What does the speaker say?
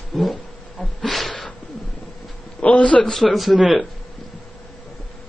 I was expecting it.